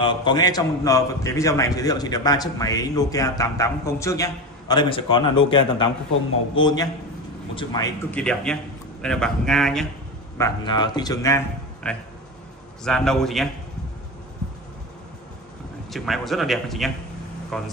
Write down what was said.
Có nghĩa trong cái video này giới thiệu chị được ba chiếc máy Nokia 8800 trước nhé. Ở đây mình sẽ có là Nokia 8800 màu gold nhé. Một chiếc máy cực kỳ đẹp nhé. Đây là bản Nga nhé, bản thị trường Nga. Đây, da nâu chị nhé. Chiếc máy còn rất là đẹp anh chị nhé. Còn